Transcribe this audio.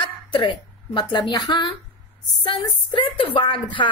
अत्र मतलब यहाँ, संस्कृत वाग्धारा।